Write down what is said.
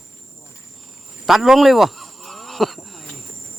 ตัดลงเลยวะ